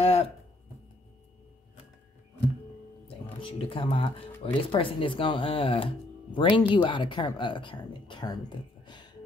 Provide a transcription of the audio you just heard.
Up. They want you to come out, or this person is gonna bring you out of Kermit.